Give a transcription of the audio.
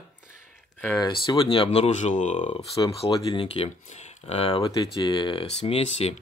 Сегодня я обнаружил в своем холодильнике вот эти смеси.